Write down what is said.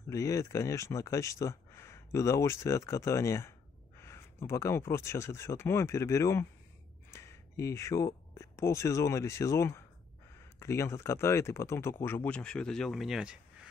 Влияет, конечно, на качество и удовольствие от катания. Но пока мы просто сейчас это все отмоем, переберем. И еще полсезона или сезон клиент откатает, и потом только уже будем все это дело менять.